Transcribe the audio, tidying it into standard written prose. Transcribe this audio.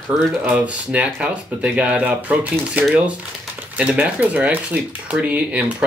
Heard of Snackhouse, but they got protein cereals, and the macros are actually pretty impressive.